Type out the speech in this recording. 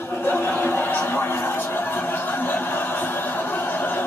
Semuanya.